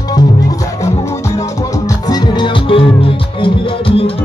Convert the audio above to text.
Kuseka kuwujira ko. Sidiri ya pe. Ebira bi.